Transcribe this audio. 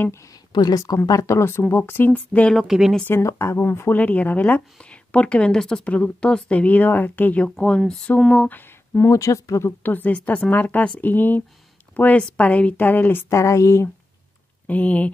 Pues les comparto los unboxings de lo que viene siendo Avon, Fuller y Arabela, porque vendo estos productos debido a que yo consumo muchos productos de estas marcas y pues para evitar el estar ahí.